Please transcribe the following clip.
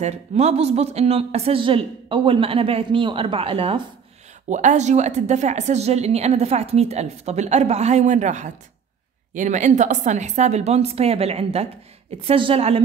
ما بزبط انه اسجل أول ما أنا بعت 104,000 واجي وقت الدفع اسجل اني أنا دفعت 100,000. طب الأربعة هاي وين راحت؟ يعني ما انت أصلا حساب ال bonds payable عندك تسجل على.